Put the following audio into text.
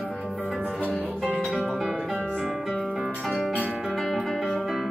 (no speech)